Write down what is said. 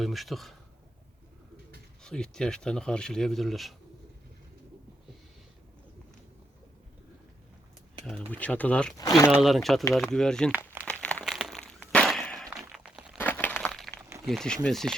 Koymuştuk. Su ihtiyaçlarını karşılayabilirler. Yani bu çatılar, binaların çatıları güvercin yetişmesi.